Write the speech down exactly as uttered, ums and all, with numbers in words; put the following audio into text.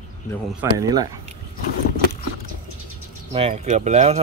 เดี๋ยวผมใส่อันนี้แหละ แม่เกือบไปแล้ว